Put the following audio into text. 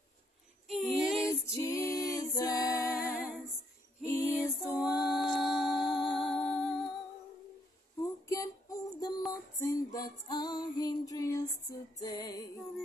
It is Jesus. He is the one who can move the mountain that are hindering us today.